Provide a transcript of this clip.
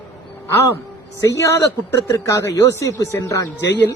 ஆம், செய்யாத குற்றத்திற்காக யோசேப்பு சென்றான் ஜெயில்.